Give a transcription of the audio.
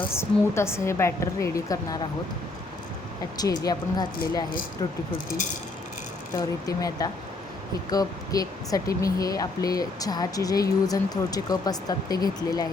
Smooth असं हे batter ready करणार आहोत. यात चेरी आपण घातलेले आहेत, टुटी फ्रुटी. तर इथे मी आता हे कप केकसाठी मी हे आपले चहाचे जे यूज अँड थ्रोचे कप असतात ते घेतलेले आहेत.